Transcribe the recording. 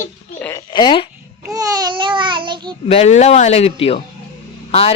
ഏ, വെള്ളമാല കിട്ടിയോ?